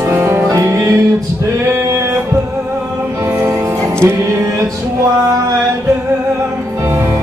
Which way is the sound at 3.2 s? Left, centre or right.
Right.